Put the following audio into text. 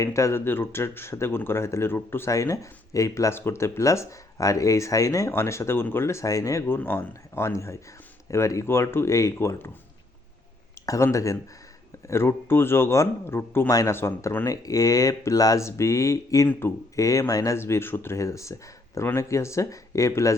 সাইনটা যদি রুটের সাথে গুণ করা হয়, তাহলে রুট টু সাইনে, এই প্লাস করতে প্লাস, আর এই সাইনে ওয়ানের সাথে গুণ করলে সাইনে গুণ ওয়ান ওয়ানই হয়। এবার equal to A equal to, এখন দেখেন, রুট টু যোগ one, root two minus one, তার মানে a plus b into a minus বির সূত্র হয়ে যাচ্ছে। তার মানে কি হচ্ছে? এ প্লাস।